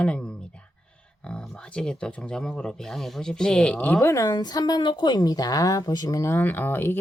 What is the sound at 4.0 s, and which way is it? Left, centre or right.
Speech, left.